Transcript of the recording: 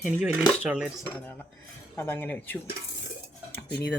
എനിക്ക് വലിയ ഇഷ്ടമുള്ളൊരു സാധനമാണ്, അതങ്ങനെ വെച്ചു. പിന്നെ ഇത്.